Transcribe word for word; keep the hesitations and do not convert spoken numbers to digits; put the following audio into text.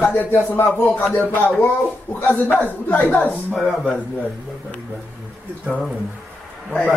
Kadel te ansanm avè w, Kadel pa wè w, ou kraze baz, ou trayi baz. M pa baz, m pa baz. E tan, man.